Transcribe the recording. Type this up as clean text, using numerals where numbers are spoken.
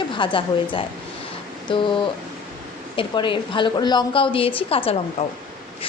ভাজা হয়ে যায়। তো এরপরে ভালো করে লঙ্কাও দিয়েছি, কাঁচা লঙ্কাও।